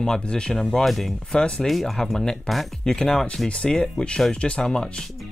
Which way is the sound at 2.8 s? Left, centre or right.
Centre.